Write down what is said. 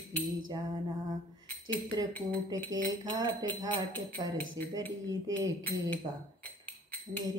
की जाना। चित्रकूट के घाट घाट पर शिवरी देखे बाट। मेरे।